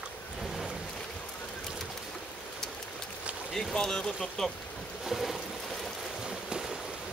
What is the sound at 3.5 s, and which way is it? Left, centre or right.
Speech, centre.